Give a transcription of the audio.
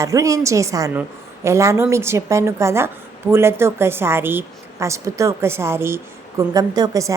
నేను చేశాను. ఎలానో మీకు చెప్పాను కదా, పూలతో ఒకసారి, పసుపుతో ఒకసారి, కుంకుమతో ఒకసారి.